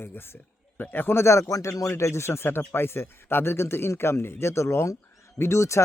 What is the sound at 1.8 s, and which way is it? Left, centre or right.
Speech, left.